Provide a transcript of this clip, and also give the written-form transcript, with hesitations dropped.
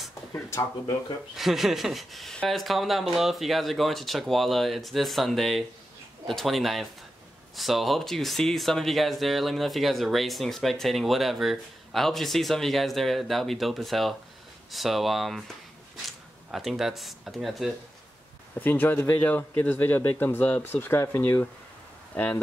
Taco Bell cups. Guys, comment down below if you guys are going to Chuckwalla. It's this Sunday, the 29th. So hope to see some of you guys there. Let me know if you guys are racing, spectating, whatever. I hope you see some of you guys there. That would be dope as hell. So I think that's it. If you enjoyed the video, give this video a big thumbs up, subscribe if you're new, and